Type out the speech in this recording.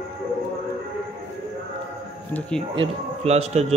দেখি এর ফ্ল্যাশটা।